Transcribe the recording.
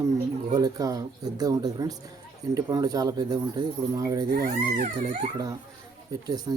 గుహ లెక్క పెద్దగా ఉంటుంది ఫ్రెండ్స్. ఇంటి పనులు చాలా పెద్దగా ఉంటుంది. ఇప్పుడు మా ఆవిడ అయితే నైవేద్యాలు అయితే ఇక్కడ పెట్టేస్తాం.